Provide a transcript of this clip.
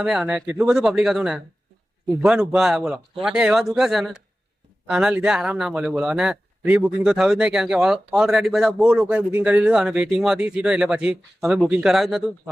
અમે અને કેટલું બધું પબ્લિક હતું ને, ઊભા ને ઊભા આયા બોલો. તો એવા દુખે છે ને, આના લીધે આરામ ના મળ્યો બોલો. અને રીબુકિંગ તો થયું જ નહીં, કેમ કે ઓલરેડી બધા બહુ લોકોએ બુકિંગ કરી લીધું અને વેઇટિંગમાં હતી સીટો, એટલે પછી અમે બુકિંગ કરાવ્યું જ નતું.